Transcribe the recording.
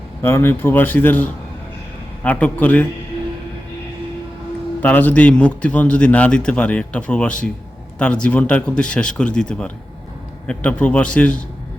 কারণ এই প্রবাসীদের আটক করে তারা যদি এই মুক্তিপণ যদি না দিতে পারে, একটা প্রবাসী তার জীবনটা কিন্তু শেষ করে দিতে পারে। একটা প্রবাসীর।